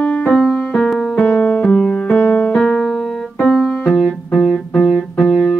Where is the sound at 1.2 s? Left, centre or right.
Left.